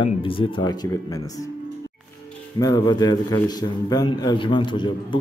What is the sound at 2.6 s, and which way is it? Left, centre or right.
A man's voice, centre.